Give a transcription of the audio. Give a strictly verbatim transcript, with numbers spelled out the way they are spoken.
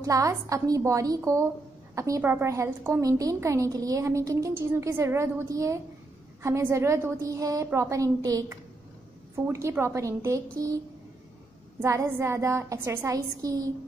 Class, अपनी body को, अपनी प्रॉपर हेल्थ को मेंटेन करने के लिए हमें किन किन चीज़ों की ज़रूरत होती है? हमें ज़रूरत होती है proper intake, food की प्रॉपर इनटेक की, ज़्यादा से ज़्यादा एक्सरसाइज की।